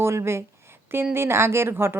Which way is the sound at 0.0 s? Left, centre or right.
Right.